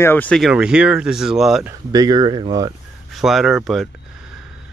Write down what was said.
I was thinking over here, this is a lot bigger and a lot flatter, but